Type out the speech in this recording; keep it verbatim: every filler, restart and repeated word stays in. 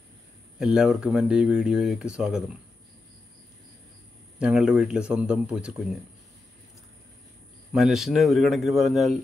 എല്ലാവർക്കും എന്റെ ഈ വീഡിയോയിലേക്ക് സ്വാഗതം. ഞങ്ങളുടെ വീട്ടിലെ സ്വന്തം പൂച്ചക്കുഞ്ഞ്. മനുഷ്യന് ഒരു കണക്കിന് പറഞ്ഞാൽ.